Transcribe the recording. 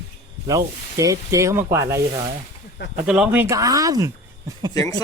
แล้วเจ๊เขามากวาดอะไรอยู่แถวนั้นเขาจะร้องเพลงกัน เสียง